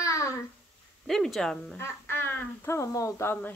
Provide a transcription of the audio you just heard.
Demeyeceğim mi? Tamam, oldu, anlaştık.